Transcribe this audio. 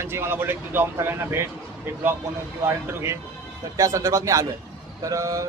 मला बोलले की तू जाऊन सगळ्यांना भेट, एक ब्लॉग बनव किंवा इंटरव्ह्यू घे. तर त्या संदर्भात मी आलो आहे. तर.